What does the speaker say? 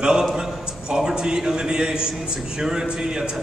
Development, poverty alleviation, security, etc.